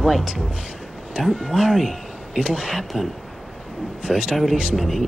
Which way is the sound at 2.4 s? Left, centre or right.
Right.